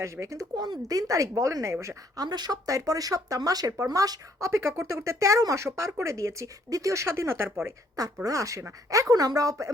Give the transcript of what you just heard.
আসবে, কিন্তু কোন দিন তারিখ বলেন না। অবশ্য আমরা সপ্তাহের পরে সপ্তাহ, মাসের পর মাস অপেক্ষা করতে করতে 13 মাসও পার করে দিয়েছি দ্বিতীয় স্বাধীনতার পরে, তারপরেও আসে না। এখন আমরা